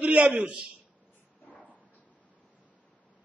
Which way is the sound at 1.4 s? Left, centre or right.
Left.